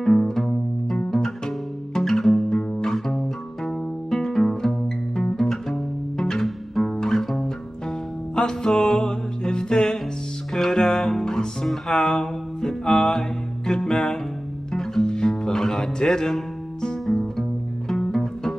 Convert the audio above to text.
I thought if this could end somehow that I could mend, but I didn't.